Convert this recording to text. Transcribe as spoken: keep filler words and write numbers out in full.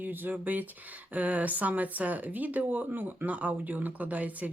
Зробити е, саме це відео, ну, на аудіо накладається.